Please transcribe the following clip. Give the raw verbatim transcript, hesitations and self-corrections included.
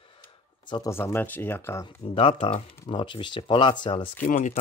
Co to za mecz i jaka data? No oczywiście Polacy, ale z kim oni tam?